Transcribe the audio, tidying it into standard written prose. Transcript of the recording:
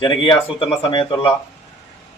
ജനകീയാസൂത്രണ സമയത്തുള്ള.